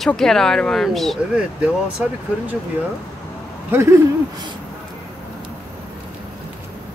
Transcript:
Çok yararı varmış. Oo, evet, devasa bir karınca bu ya.